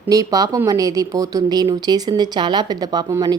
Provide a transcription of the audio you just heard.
నీ పాపం అనేది పోతుంది, నువ్వు చేసింది చాలా పెద్ద పాపం అని.